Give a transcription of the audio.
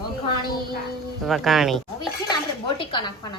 વઘાણી. વઘાણી. હવે છે ને આપણે બટેકા નાખવાના.